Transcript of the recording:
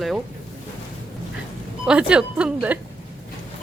맛이 어떤데?